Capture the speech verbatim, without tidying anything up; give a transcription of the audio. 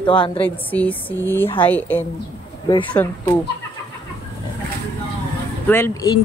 two hundred c c high-end version two. twelve inch.